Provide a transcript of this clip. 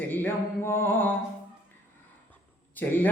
చెల్లమ్మో.